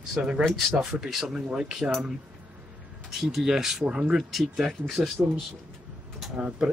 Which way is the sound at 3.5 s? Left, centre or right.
Centre.